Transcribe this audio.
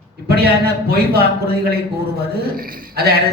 இப்படியான பொய் வாக்குறுதிகளை கூறுவது அது.